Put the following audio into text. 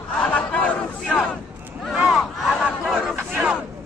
A la corrupción. No a la corrupción.